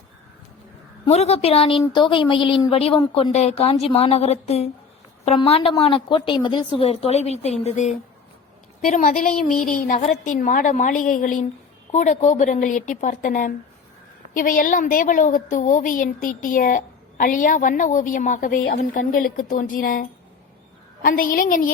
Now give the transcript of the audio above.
முருகப்பிரானின் தோகை மயிலின் வடிவம் கொண்ட காஞ்சி மாநகரத்து பிரம்மாண்டமான கோட்டை மதில் சுவர் தொலைவில் தெரிந்தது. பெரும் மதிலையும் மீறி நகரத்தின் மாட மாளிகைகளின் கூட கோபுரங்கள் எட்டி பார்த்தன. இவையெல்லாம் தேவலோகத்து ஓவியன் தீட்டிய அழியா வண்ண ஓவியமாகவே அவன் கண்களுக்கு தோன்றின. அந்த இளைஞன்.